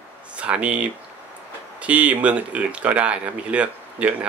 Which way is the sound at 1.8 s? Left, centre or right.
Centre.